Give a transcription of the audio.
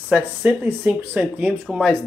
65 centímetros com mais